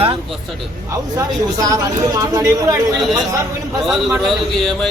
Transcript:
వస్తాడు. అవును sir, sir అన్ని మాట్లాడి మేము కూడా అడిగినాం. 10 సార్లు పోయినాం, 10 సార్లు మాట్లాడినాం. రోజుకు రోజుకి ఏమై.